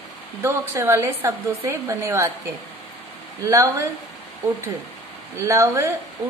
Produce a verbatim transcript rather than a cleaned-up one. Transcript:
दो अक्षर वाले शब्दों से बने वाक्य। लव उठ, लव।